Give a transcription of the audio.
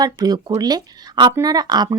প্রয়োগ করলে আপনারা।